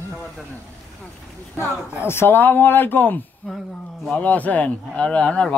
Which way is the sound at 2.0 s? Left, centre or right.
Left.